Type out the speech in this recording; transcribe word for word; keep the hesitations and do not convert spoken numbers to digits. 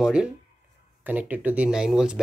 Module connected to the nine volts.